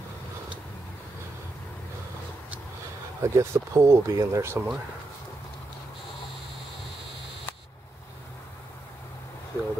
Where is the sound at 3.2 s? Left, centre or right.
Right.